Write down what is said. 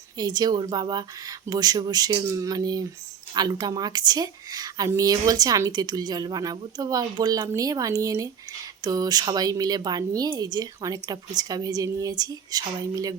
এই যে ওর বাবা বসে বসে মানে আলুটা মাখছে, আর মেয়ে বলছে আমি তেঁতুল জল বানাবো। তো বললাম নিয়ে বানিয়ে নে। তো সবাই মিলে বানিয়ে এই যে অনেকটা ফুচকা ভেজে নিয়েছি সবাই মিলে।